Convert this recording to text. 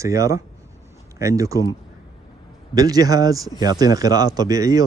السيارة عندكم بالجهاز يعطينا قراءات طبيعية.